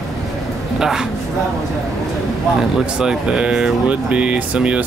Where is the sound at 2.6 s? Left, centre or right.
Centre.